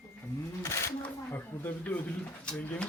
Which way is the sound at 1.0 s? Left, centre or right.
Left.